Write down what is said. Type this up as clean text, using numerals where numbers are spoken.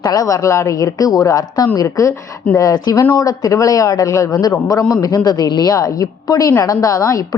தல வரலாறு இருக்குது, ஒரு அர்த்தம் இருக்குது. இந்த சிவனோட திருவிளையாடல்கள் வந்து ரொம்ப ரொம்ப மிகுந்தது இல்லையா? இப்படி நடந்தாதான், இப்படி.